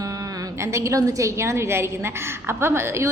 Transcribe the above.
എന്തെങ്കിലും ഒന്ന് ചെയ്യണമെന്ന് വിചാരിക്കുന്നത്. അപ്പം.